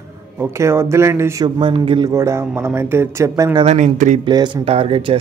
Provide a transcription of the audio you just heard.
Okay వద్దులేండి శుభ్మన్ గిల్ కూడా. మనమైతే చెప్పాను కదా నేను 3 ప్లేయర్స్ని టార్గెట్ చేస్తాను.